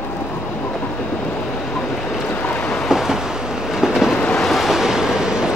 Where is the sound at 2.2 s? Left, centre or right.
Left.